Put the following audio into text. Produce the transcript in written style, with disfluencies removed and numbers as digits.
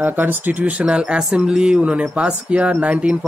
Constitutional assembly उन्होंने पास किया। 19।